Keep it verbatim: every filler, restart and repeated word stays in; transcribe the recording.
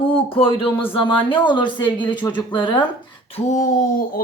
U koyduğumuz zaman ne olur sevgili çocuklarım? Tu.